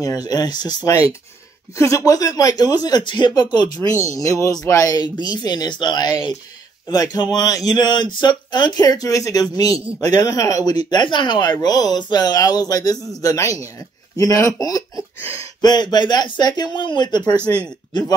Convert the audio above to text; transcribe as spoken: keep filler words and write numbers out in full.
And it's just like, because it wasn't like, it wasn't a typical dream. It was like beefing and stuff, like, like, come on, you know, and so uncharacteristic of me. Like, that's not how I would, that's not how I roll. So I was like, this is the nightmare, you know? But by that second one with the person involved.